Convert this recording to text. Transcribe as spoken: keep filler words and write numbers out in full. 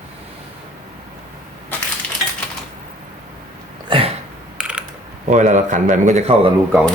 เพราะเวลาเราขันไปมันก็จะเข้ากับรูเก่า